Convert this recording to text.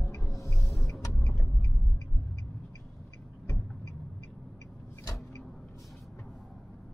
(no speech)